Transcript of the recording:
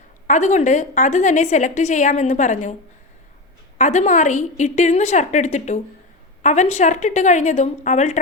അതുകൊണ്ട് അത് തന്നെ സെലക്ട് ചെയ്യാമെന്ന് പറഞ്ഞു. അത് മാറി ഇട്ടിരുന്ന ഷർട്ട് എടുത്തിട്ടു. അവൻ ഷർട്ട് ഇട്ട് കഴിഞ്ഞതും അവൾ.